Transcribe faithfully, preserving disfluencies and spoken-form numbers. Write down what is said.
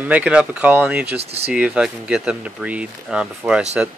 I'm making up a colony just to see if I can get them to breed um, before I set.